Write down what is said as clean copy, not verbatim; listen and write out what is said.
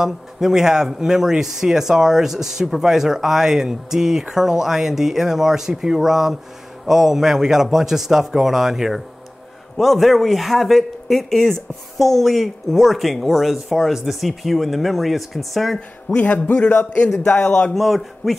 Then we have memory CSRs, supervisor I and D, kernel IND, MMR, CPU ROM. Oh man, we got a bunch of stuff going on here. Well, there we have it. It is fully working, or as far as the CPU and the memory is concerned. We have booted up into dialogue mode. We